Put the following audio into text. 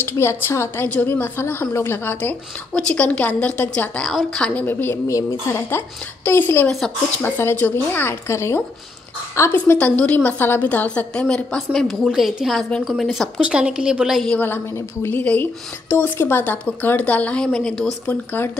भी अच्छा आता है। जो भी मसाला हम लोग लगाते हैं वो चिकन के अंदर तक जाता है और खाने में भी यम्मी यम्मी सा रहता है। तो इसलिए मैं सब कुछ मसाले जो भी है ऐड कर रही हूँ। आप इसमें तंदूरी मसाला भी डाल सकते हैं। मेरे पास, मैं भूल गई थी, हस्बैंड को मैंने सब कुछ लाने के लिए बोला, ये वाला मैंने भूल ही गई। तो उसके बाद आपको कर्ड डालना है। मैंने 2 स्पून कर्ड।